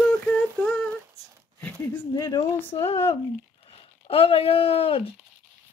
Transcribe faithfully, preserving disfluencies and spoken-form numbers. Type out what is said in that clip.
Look at that! Isn't it awesome? Oh my god!